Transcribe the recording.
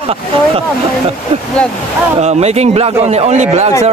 Sorry, ma'am. Vlog. Making vlog only vlog, sir.